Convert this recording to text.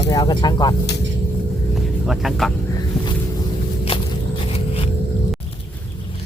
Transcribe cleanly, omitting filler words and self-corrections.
ไปเอากระชังก่อน เอากระชังก่อน